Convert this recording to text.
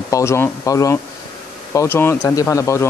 包装，咱地方的包装。